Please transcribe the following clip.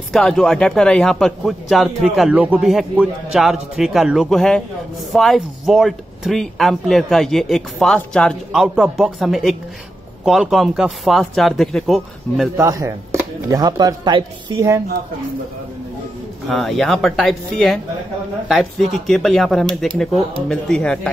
इसका जो अडेप्टर है यहाँ पर क्विक चार्ज 3 का लोगो भी है, क्विक चार्ज 3 का लोगो है। 5 वोल्ट 3 एम्पियर का ये एक fast charge out of box हमें एक क्वालकॉम का फास्ट चार्ज देखने को मिलता है। यहाँ पर टाइप सी है, हाँ यहाँ पर टाइप सी है, टाइप सी की केबल यहाँ पर हमें देखने को मिलती है।